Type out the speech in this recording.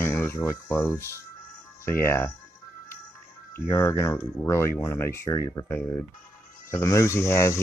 It was really close. So yeah, you're gonna really want to make sure you're prepared. So the moves he has,